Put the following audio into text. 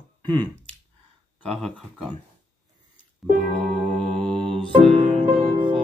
Քաղաքական։ Բոզերն ու։